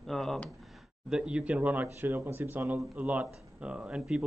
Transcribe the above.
That you can run actually OpenSIPS on a lot, and people